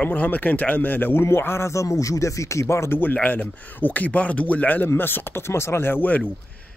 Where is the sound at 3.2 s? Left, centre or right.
Left.